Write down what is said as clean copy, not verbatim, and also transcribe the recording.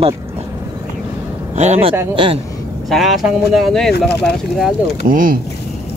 Bat. Ayan, bat. Ayan. Sahasang mo na ano yun, baka para sigurado.